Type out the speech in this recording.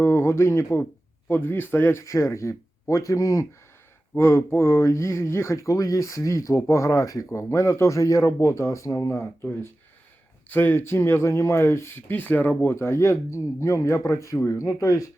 Годині по дві стоять в чергі. Потім їхати, коли є світло по графіку. В мене теж є робота основна. Тобто, це чим я займаюся після роботи, а є днем я працюю. Ну, тобто,